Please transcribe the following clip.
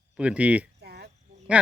พื้นที่ จาก